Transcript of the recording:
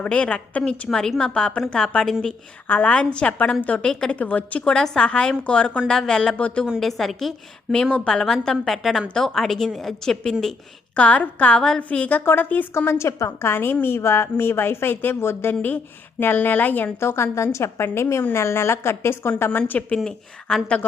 ఆవిడే రక్తం ఇచ్చి మరీ మా పాపను కాపాడింది. అలా అని చెప్పడంతో ఇక్కడికి వచ్చి కూడా సహాయం కోరకుండా వెళ్ళబోతూ ఉండేసరికి మేము బలవంతం పెట్టడంతో చెప్పింది. కారు కావాలి ఫ్రీగా కూడా తీసుకోమని చెప్పాం. కానీ మీ వైఫ్ అయితే వద్దండి, నెల నెల ఎంతో కొంత అని చెప్పండి, మేము నెల నెల కట్టేసుకుంటామని చెప్పింది. అంత.